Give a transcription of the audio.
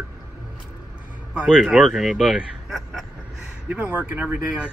But, we's working today. You've been working every day.